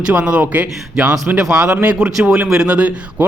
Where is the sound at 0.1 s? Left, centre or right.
Centre.